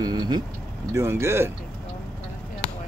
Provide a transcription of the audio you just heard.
Doing good.